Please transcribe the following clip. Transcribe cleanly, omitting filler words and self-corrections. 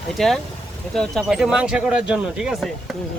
এটা এটা মাংস করার জন্য, ঠিক আছে?